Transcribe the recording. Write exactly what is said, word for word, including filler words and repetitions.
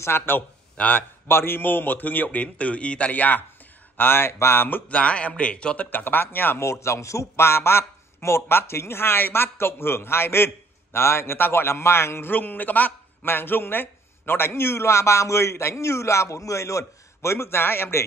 Sát đâu. Đấy, Primo, một thương hiệu đến từ Italia. Đấy, và mức giá em để cho tất cả các bác nhá, một dòng súp ba bát, một bát chính, hai bát cộng hưởng hai bên. Đấy, người ta gọi là màng rung đấy các bác, màng rung đấy. Nó đánh như loa ba mươi, đánh như loa bốn mươi luôn. Với mức giá em để